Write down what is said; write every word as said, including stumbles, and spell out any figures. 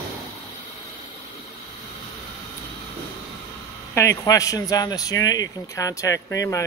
Any questions on this unit, you can contact me. My